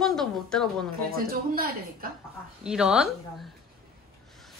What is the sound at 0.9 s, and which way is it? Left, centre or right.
Speech, right.